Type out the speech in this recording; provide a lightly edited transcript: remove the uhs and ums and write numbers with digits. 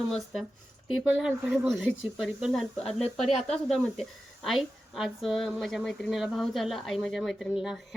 समजतं. ती पण लहानपणी बोलायची, परी पण लहानपणी, परी आता सुद्धा म्हणते, आई आज माझ्या मैत्रिणीला भाऊ झाला, आई माझ्या मैत्रिणीला.